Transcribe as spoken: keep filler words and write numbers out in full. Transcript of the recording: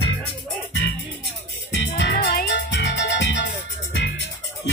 चलो भाई।